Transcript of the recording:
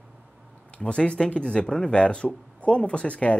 Vocês têm que dizer para o universo como vocês querem.